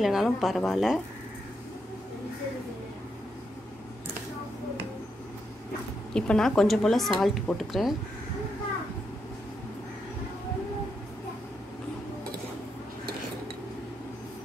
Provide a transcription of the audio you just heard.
இல்லைனாலும் பரவாயில்ல. இப்போ நான் கொஞ்சம் போல் சால்ட் போட்டுக்கிறேன்.